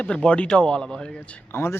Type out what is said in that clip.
বডিটাও আলাদা হয়ে গেছে। আমাদের।